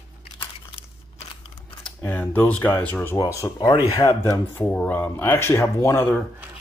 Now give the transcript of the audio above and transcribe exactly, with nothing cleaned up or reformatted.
And those guys are as well. So I already had them for, um, I actually have one other.